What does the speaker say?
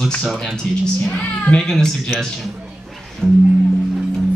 Looks so empty, just, you know, making the suggestion.